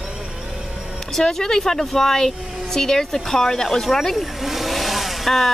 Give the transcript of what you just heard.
So it's really fun to fly. See, there's the car that was running.